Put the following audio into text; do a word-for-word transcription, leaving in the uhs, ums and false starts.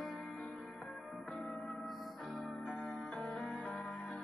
(no speech)